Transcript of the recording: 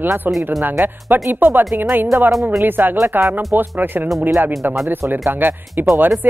சொல்லிட்டு இருந்தாங்க. பட் இப்போ பாத்தீங்கன்னா இந்த வாரமும் ரிலீஸ் ஆகல. காரணம் போஸ்ட் ப்ரொடக்ஷன் இன்னும் முடியல அப்படின்ற மாதிரி சொல்லியிருக்காங்க. இப்போ வரிசையா